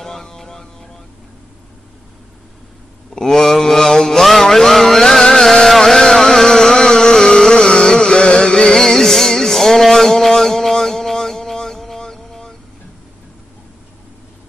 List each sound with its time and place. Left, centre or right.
0.0 s music: centre
3.2 s mantra: centre
4.4 s music: centre
5.7 s a sound: centre; by 8.6 s left
8.6 s music: centre
12.0 s vehicle: centre